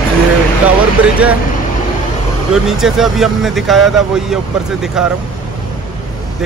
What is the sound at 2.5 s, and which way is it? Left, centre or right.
Speech, centre.